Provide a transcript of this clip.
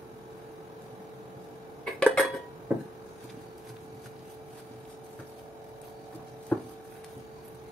(no speech)